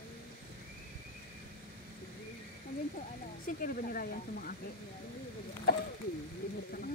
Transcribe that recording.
Sino kayo ba ni Ryan sa mga aki?